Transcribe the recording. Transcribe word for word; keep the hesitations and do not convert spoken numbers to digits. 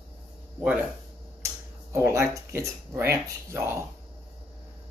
What a, I would like to get some ranch, y'all.